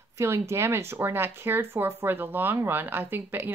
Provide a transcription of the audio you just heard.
Feeling damaged or not cared for for the long run. I think,